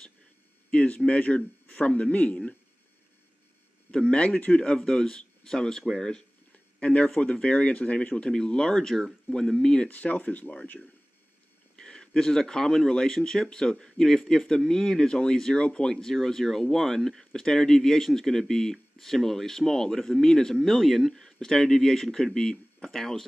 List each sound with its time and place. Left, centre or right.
0.7 s speech: left
3.9 s speech: centre
6.5 s a sound: left
7.2 s speech: left
8.3 s speech: centre
9.8 s speech: left
11.7 s speech: centre
20.6 s speech: centre